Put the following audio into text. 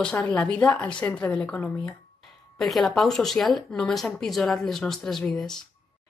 Posar la vida al centre de l'economia. Perquè la pau social només ha empitjorat les nostres vides.